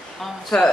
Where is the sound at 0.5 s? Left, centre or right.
Centre.